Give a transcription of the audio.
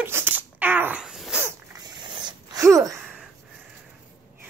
Ah.